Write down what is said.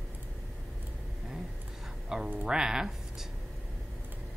Okay. A raft.